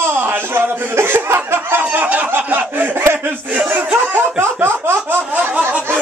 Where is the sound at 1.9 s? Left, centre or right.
Right.